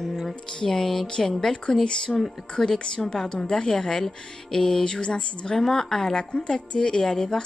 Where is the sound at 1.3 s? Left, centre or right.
Centre.